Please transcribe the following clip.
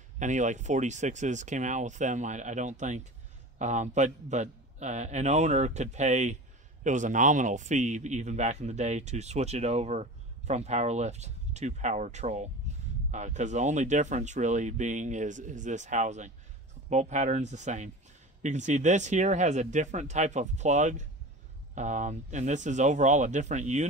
Any like 46s came out with them, I don't think. But an owner could pay, it was a nominal fee even back in the day, to switch it over from Powerlift to Powertrol. Because the only difference really being is this housing. So the bolt pattern's the same. You can see this here has a different type of plug, and this is overall a different unit.